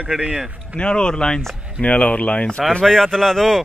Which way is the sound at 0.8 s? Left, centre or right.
Left.